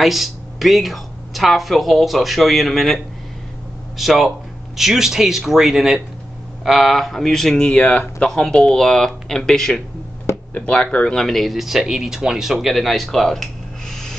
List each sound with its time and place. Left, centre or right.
0.0 s speech: centre
7.7 s speech: left
8.2 s speech: centre